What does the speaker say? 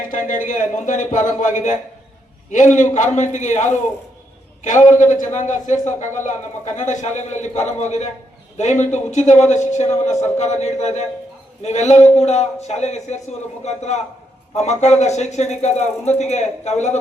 ಸ್ಟ್ಯಾಂಡರ್ಡ್ಗೆ ನೋಂದಣಿ ಪ್ರಾರಂಭವಾಗಿದೆ. ಏನು ನೀವು ಕಾನ್ವೆಂಟ್ಗೆ ಯಾರು ಕೆಳವರ್ಗದ ಜನಾಂಗ ಸೇರ್ಸೋಕ್ಕಾಗಲ್ಲ, ನಮ್ಮ ಕನ್ನಡ ಶಾಲೆಗಳಲ್ಲಿ ಪ್ರಾರಂಭವಾಗಿದೆ. ದಯವಿಟ್ಟು ಉಚಿತವಾದ ಶಿಕ್ಷಣವನ್ನು ಸರ್ಕಾರ ನೀಡ್ತಾ ಇದೆ. ನೀವೆಲ್ಲರೂ ಕೂಡ ಶಾಲೆಗೆ ಸೇರಿಸುವುದರ ಮುಖಾಂತರ ಆ ಮಕ್ಕಳ ಶೈಕ್ಷಣಿಕದ ಉನ್ನತಿಗೆ ತಾವೆಲ್ಲರೂ.